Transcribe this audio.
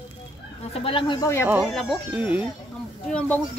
Ang sa balanghoy ba, yabo, labo. Yung bangus.